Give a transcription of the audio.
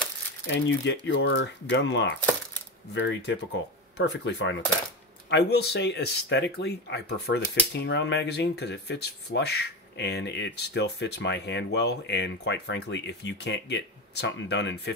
And you get your gun lock. Very typical. Perfectly fine with that. I will say aesthetically, I prefer the 15 round magazine because it fits flush and it still fits my hand well. And quite frankly, if you can't get something done in